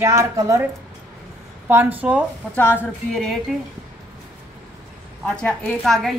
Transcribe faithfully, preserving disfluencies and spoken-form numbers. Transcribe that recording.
चार कलर, पाँच सौ पचास रुपये रेट। अच्छा एक आ गया।